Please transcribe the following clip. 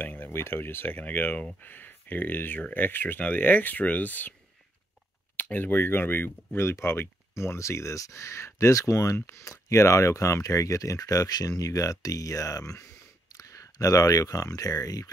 Thing that we told you a second ago. Here is your extras. Now the extras is where you're going to be really probably want to see this. Disc one, you got audio commentary, you got the introduction, you got the another audio commentary, you've